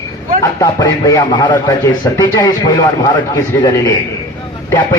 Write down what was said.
आतापर्यंत या महाराष्ट्राचे 47 पैलवान महाराष्ट्र केसरी झालेले आहेत. त्यापैकी.